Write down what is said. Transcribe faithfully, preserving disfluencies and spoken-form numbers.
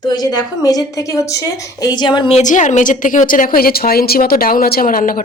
তো এই যে দেখো মেঝের থেকে হচ্ছে এই যে আমার মেঝে, আর মেঝের থেকে হচ্ছে দেখো এই যে ছয় ইঞ্চি মতো ডাউন আছে আমার রান্নাঘর।